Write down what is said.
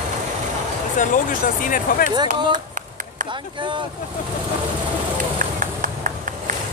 Ist ja logisch, dass die nicht vorwärts kommen. Sehr gut. Danke.